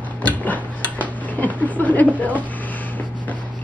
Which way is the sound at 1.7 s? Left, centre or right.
Centre.